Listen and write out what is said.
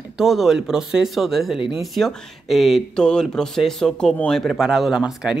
Todo el proceso desde el inicio, todo el proceso, cómo he preparado la mascarilla.